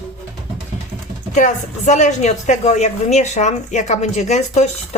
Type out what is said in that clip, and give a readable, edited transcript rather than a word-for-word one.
I teraz zależnie od tego, jak wymieszam, jaka będzie gęstość, to